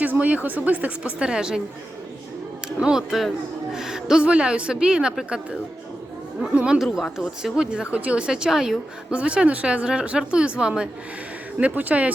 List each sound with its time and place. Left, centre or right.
0.0 s a woman's voice: right
1.3 s speech: centre
2.6 s a woman's voice: centre
7.2 s speech: centre
9.1 s a woman's voice: centre
11.5 s a woman's voice: right